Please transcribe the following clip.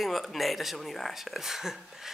Nee, dat is helemaal niet waar, Sven.